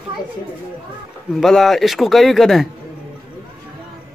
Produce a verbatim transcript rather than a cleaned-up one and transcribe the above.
भला इसको कही कदें?